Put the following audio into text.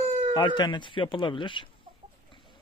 Alternatif yapılabilir.